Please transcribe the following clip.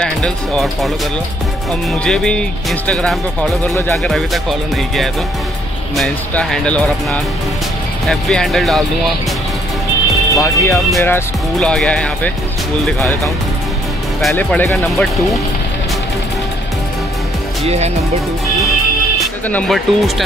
Handles और follow कर लो। और मुझे भी इंस्टाग्राम पे फॉलो कर लो जाकर, अभी तक फॉलो नहीं किया है तो मैं इंस्टा हैंडल और अपना FB handle डाल दूँगा। बाकी अब मेरा स्कूल आ गया है, यहाँ पे स्कूल दिखा देता हूँ। पहले पड़ेगा नंबर 2, ये है नंबर 2 स्कूल। तो नंबर 2 उस टाइम।